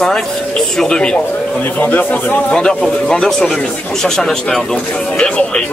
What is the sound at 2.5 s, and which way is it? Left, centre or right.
Speech, centre.